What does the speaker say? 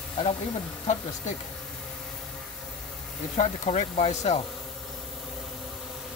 I don't even touch the stick. It try to correct by itself.